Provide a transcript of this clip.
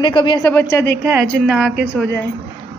आपने कभी ऐसा बच्चा देखा है जो नहा के सो जाए?